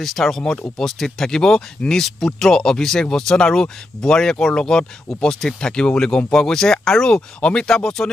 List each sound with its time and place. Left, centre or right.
0.0 s speech: centre